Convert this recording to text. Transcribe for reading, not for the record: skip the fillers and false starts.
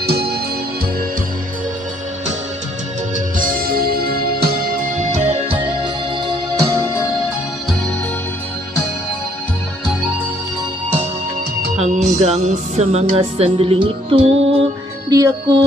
Hanggang sa mga sandaling ito, di ako